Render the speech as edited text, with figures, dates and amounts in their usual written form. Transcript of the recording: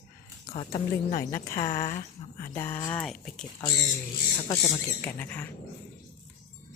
ขอตำลึงหน่อยนะคะบอกได้ไปเก็บเอาเลยเขาก็จะมาเก็บกันนะคะ